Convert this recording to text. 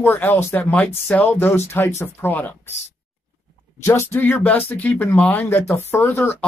Else that might sell those types of products. Just do your best to keep in mind that the further